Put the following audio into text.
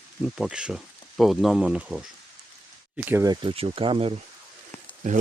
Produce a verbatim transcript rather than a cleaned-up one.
Ну, поки що по одному знаходжу. Тільки виключив камеру.